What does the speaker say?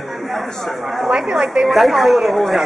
Well, I feel like they want to call you.